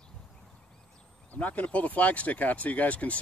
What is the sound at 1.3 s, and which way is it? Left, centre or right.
Speech, left.